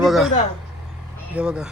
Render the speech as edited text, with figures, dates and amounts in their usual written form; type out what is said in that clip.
बघा, हे बघा.